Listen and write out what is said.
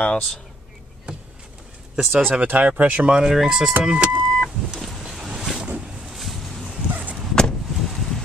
Miles. This does have a tire pressure monitoring system.